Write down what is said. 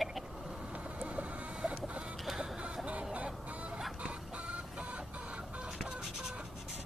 (no speech)